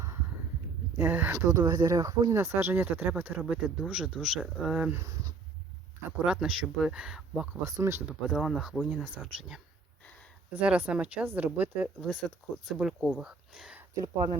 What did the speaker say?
плодових деревах хвойні насадження, то треба це робити дуже-дуже акуратно, щоб бакова суміш не попадала на хвойні насадження. Зараз саме час зробити висадку цибулькових. Тюльпани.